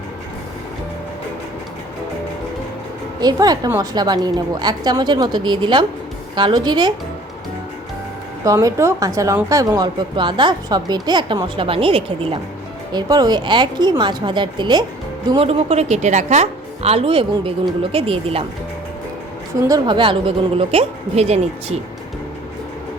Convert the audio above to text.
এরপর একটা মশলা বানিয়ে নেব। 1 চামচের মতো দিয়ে দিলাম কালো জিরে, টমেটো, কাঁচা লঙ্কা এবং অল্প একটু আদা, সব বেটে একটা মশলা বানিয়ে রেখে দিলাম। এরপর ওই একই মাছ ভাজার তেলে ডুমো ডুমো করে কেটে রাখা আলু এবং বেগুনগুলোকে দিয়ে দিলাম। সুন্দরভাবে আলু বেগুনগুলোকে ভেজে নিচ্ছি।